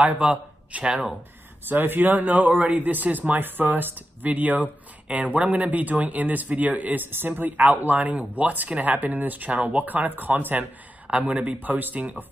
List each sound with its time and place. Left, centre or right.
0.0 s speech: right
1.7 s speech: right
11.1 s speech: right